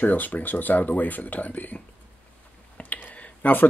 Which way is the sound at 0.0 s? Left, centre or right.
Left.